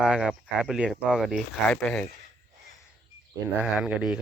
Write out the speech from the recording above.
ครับ ขายไปเลี้ยงต่อก็ดี ขายไปให้เป็นอาหารก็ดี